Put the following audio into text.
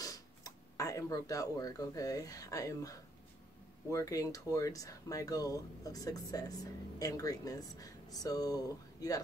iambroke.org, okay? I am working towards my goal of success and greatness. So you gotta